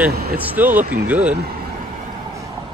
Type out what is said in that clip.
It's still looking good.